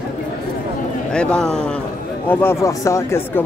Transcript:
Eh ben, on va voir ça. Qu'est-ce que